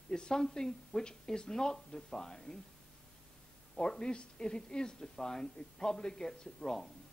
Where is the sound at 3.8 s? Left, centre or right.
Left.